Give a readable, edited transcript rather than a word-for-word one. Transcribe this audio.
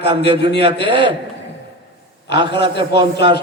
কান্দে দুনিয়াতে, আখেরাতে 50।